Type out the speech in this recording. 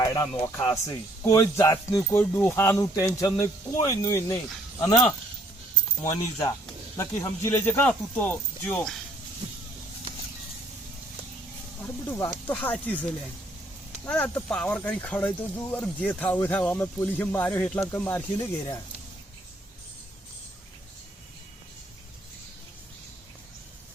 આયડા નોખા છે, કોઈ જાતનું કોઈ ડોહાનું ટેન્શન નહીં, કોઈનું નહીં. અને મોની જા, નક્કી સમજી લેજે. કા તું તો જો. અરે બધું વાત તો સાચી છે લે. ના, આ તો પાવર કરી ખડાય તો તું. અરે જે થાવ થાય, અમે પોલીસે માર્યો એટલા કઈ મારશી ને ઘેર્યા.